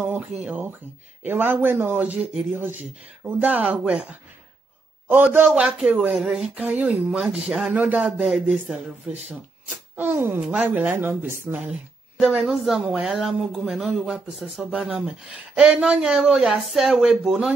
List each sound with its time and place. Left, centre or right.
0.1 s speech: right
1.2 s speech: right
2.5 s speech: right; by 4.1 s centre
5.0 s a man's voice: right
5.4 s speech: centre
6.1 s speech: centre
6.5 s speech: right
6.9 s speech: centre
7.7 s speech: right
8.0 s speech: centre
9.9 s speech: right
10.4 s speech: right
12.4 s speech: centre